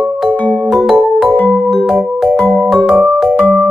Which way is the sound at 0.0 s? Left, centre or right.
Centre.